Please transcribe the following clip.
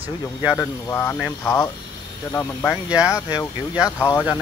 Sử dụng gia đình và anh em thợ, cho nên mình bán giá theo kiểu giá thợ cho anh.